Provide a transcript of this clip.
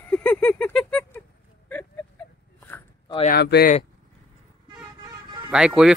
और यहाँ पे भाई कोई भी।